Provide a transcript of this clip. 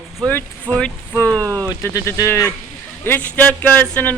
Fırt fırt fırt. Tı tı tı tı. 3 dakikasının.